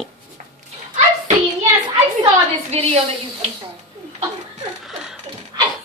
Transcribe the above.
I've seen, yes, I saw this video that you, I'm sorry.